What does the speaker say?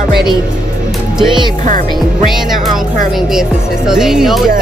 Already did curbing, ran their own curbing businesses, so they know.